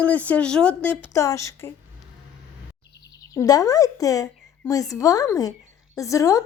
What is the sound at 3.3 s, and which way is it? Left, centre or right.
A woman's voice, centre.